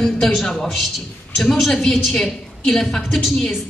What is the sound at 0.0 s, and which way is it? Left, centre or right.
A man's voice, centre.